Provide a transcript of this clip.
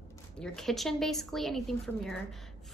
your kitchen, basically, anything from your